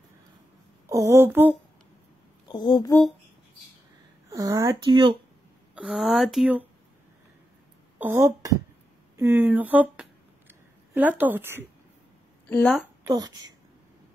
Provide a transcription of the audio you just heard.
Robot, robot. Radio, radio. Robe, une robe. La tortue, la tortue.